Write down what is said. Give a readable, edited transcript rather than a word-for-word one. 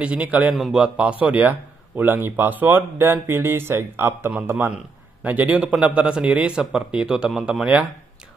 Di sini kalian membuat password ya, ulangi password dan pilih sign up teman-teman. Nah, jadi untuk pendaftaran sendiri seperti itu teman-teman ya.